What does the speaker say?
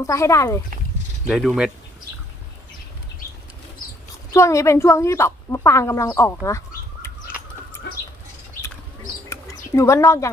ซะให้ได้เลย เดี๋ยวดูเม็ด ช่วงนี้เป็นช่วงที่แบบมะปรางกำลังออกนะ อยู่บ้านนอกอย่าง